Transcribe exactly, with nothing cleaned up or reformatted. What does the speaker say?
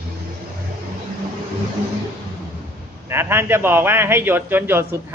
นะท่านจะบอกว่าให้หยดจนหยดสุด